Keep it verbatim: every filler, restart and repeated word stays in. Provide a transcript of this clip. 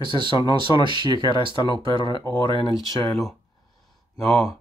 Queste sono, non sono scie che restano per ore nel cielo. No.